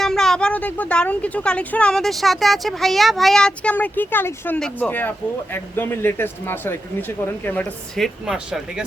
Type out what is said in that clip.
আমরা আবারও দেখব দারুণ কিছু কালেকশন। আমাদের সাথে আছে ভাইয়া। ভাইয়া, আজকে আমরা কি কালেকশন দেখব? আজকে আপু একদমই লেটেস্ট মার্শাল, একটু নিচে করেন ক্যামেরাটা, সেট মার্শাল, ঠিক আছে?